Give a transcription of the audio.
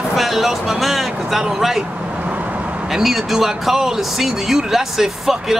Finally lost my mind, cause I don't write. And neither do I call. It seemed to you that I said fuck it.